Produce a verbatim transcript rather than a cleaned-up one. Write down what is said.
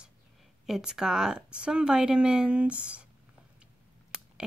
It's got some vitamins,